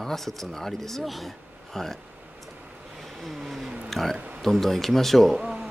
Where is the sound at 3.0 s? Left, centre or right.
Centre.